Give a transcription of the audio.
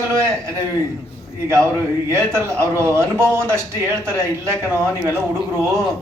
ಈಗ ಅವರು ಈಗ ಹೇಳ್ತಾರಲ್ಲ, ಅವರು ಅನುಭವ ಒಂದಷ್ಟು ಹೇಳ್ತಾರೆ. ಇಲ್ಲ ಕಣೋ, ನೀವೆಲ್ಲ ಹುಡುಗರು.